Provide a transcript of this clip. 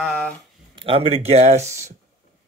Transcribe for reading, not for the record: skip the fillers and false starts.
I'm going to guess.